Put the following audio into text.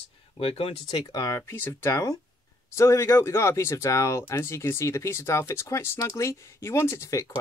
We're going to take our piece of dowel. So here we go, we got our piece of dowel, and as you can see, the piece of dowel fits quite snugly. You want it to fit quite